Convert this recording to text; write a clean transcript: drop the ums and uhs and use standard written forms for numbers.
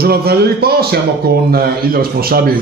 Buongiorno Taglio di Po, siamo con il responsabile